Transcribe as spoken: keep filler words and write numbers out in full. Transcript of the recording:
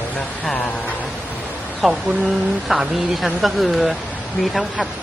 นะคะ ของคุณสามีดิฉันก็คือมีทั้งผัด